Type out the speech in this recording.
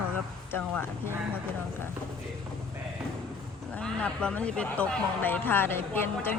กับจังหวะเพลงค่ะพี่น้องค่ะ กำลังนับว่ามันสิไปตกหม่องใดท่าใดเปลี่ยนจั่ง